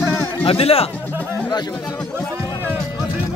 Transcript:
Adila.